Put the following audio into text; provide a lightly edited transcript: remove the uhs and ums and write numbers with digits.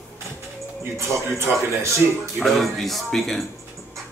You talking that shit, you know? I just be speaking.